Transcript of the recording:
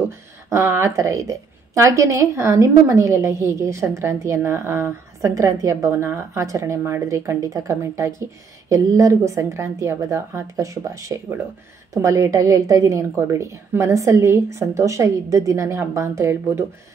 ಆ ಥರ ಇದೆ. ಹಾಗೆಯೇ ನಿಮ್ಮ ಮನೆಯಲ್ಲೆಲ್ಲ ಹೇಗೆ ಸಂಕ್ರಾಂತಿ ಹಬ್ಬವನ್ನು ಆಚರಣೆ ಮಾಡಿದ್ರೆ ಖಂಡಿತ ಕಮೆಂಟಾಗಿ. ಎಲ್ಲರಿಗೂ ಸಂಕ್ರಾಂತಿ ಹಬ್ಬದ ಆರ್ಥಿಕ ಶುಭಾಶಯಗಳು. ತುಂಬ ಲೇಟಾಗಿ ಹೇಳ್ತಾ ಇದ್ದೀನಿ ಅನ್ಕೋಬೇಡಿ, ಮನಸ್ಸಲ್ಲಿ ಸಂತೋಷ ಇದ್ದ ದಿನನೇ ಹಬ್ಬ ಅಂತ ಹೇಳ್ಬೋದು.